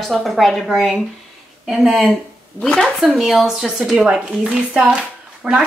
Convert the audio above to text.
Loaf of bread to bring. And then we got some meals just to do like easy stuff. We're not